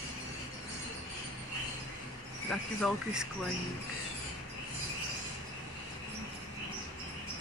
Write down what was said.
Taký veľký skleník.